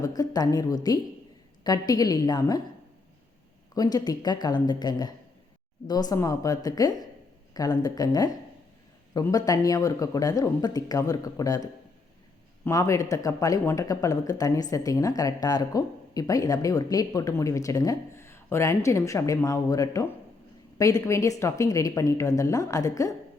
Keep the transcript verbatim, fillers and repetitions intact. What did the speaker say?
அளவுக்கு தண்ணீர் ஊற்றி கட்டிகள் இல்லாமல் கொஞ்சம் திக்காக கலந்துக்கங்க. தோசை மாவு பதத்துக்கு கலந்துக்கங்க. ரொம்ப தண்ணியாகவும் இருக்கக்கூடாது, ரொம்ப திக்காகவும் இருக்கக்கூடாது. மாவு எடுத்த கப்பாலே ஒன்றரை கப் அளவுக்கு தண்ணீர் சேர்த்திங்கன்னா கரெக்டாக இருக்கும். இப்போ இதை அப்படியே ஒரு பிளேட் போட்டு மூடி வச்சுடுங்க. ஒரு அஞ்சு நிமிஷம் அப்படியே மாவு ஊறட்டும். இப்போ இதுக்கு வேண்டிய ஸ்டஃபிங் ரெடி பண்ணிட்டு வந்துடலாம். அதுக்கு.